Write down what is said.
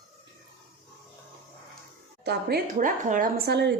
તો આપણે થોડા ખડા મસાલા.